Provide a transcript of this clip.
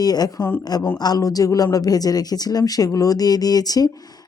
এখন এবং আলু যেগুলো আমরা ভেজে রেখেছিলাম সেগুলোও দিয়ে দিয়েছি।